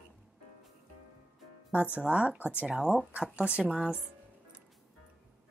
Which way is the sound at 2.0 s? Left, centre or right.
Right.